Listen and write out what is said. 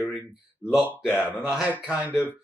During lockdown, and I had kind of